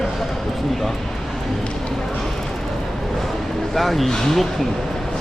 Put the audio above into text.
없습니다. 딱 이 유럽풍.